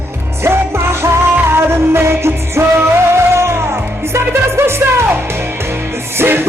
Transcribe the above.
Take my heart and make it strong. I z nami teraz głośno!